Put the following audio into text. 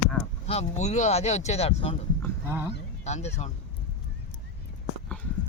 ముందు అదే వచ్చేది ఆడ సౌండ్, అంతే సౌండ్.